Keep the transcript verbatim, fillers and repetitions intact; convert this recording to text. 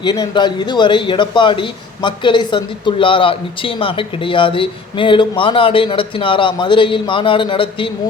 ஏனென்றால் இதுவரை எடப்பாடி மக்களை சந்தித்துள்ளாரா? நிச்சயமாக கிடையாது. மேலும் மாநாடை நடத்தினாரா? மதுரையில் மாநாடு நடத்தி.